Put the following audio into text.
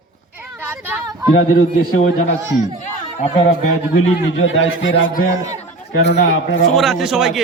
তিনাদের উদ্দেশ্যেও জানাচ্ছি, আপনারা ব্যাচগুলি নিজ দায়িত্বে রাখবেন, কেননা আপনারা শুভরাত্রি সবাইকে।